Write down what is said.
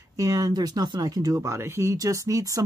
And there's nothing I can do about it. He just needs some